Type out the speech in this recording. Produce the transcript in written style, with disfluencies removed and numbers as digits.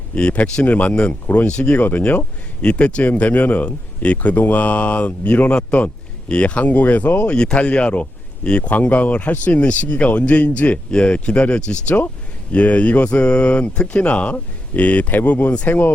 이 백신을 맞는 그런 시기거든요. 이때쯤 되면은 이 그동안 미뤄놨던 이 한국에서 이탈리아로 이 관광을 할 수 있는 시기가 언제인지 기다려지시죠? 예, 이것은 특히나 이 대부분 생업